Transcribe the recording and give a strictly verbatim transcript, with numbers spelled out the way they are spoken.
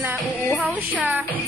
Nauuhaw siya.